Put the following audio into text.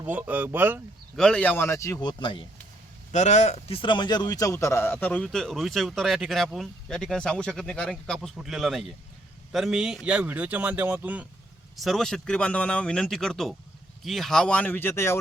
बळ गळ या वाणाची होत नाही. तर तिसरं म्हणजे रुईचा उतारा. आता रुईचा उतारा या ठिकाणी आपण या ठिकाणी सांगू शकत नाही, कारण की कापूस फुटलेला नाही आहे. तर मी या व्हिडिओच्या माध्यमातून सर्व शेतकरी बांधवांना विनंती करतो की हा वाण विजेता यावर.